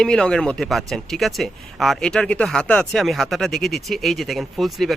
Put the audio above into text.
Semi long এর মধ্যে পাচ্ছেন, ঠিক আছে। আর এটার কিন্তু হাতা আছে, আমি হাতাটা দেখিয়ে দিচ্ছি। এই যে দেখেন ফুল স্লিভ।